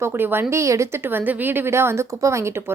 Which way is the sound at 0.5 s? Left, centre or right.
Right.